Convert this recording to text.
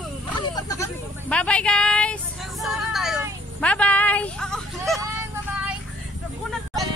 Bye-bye, guys! Bye-bye! Bye-bye.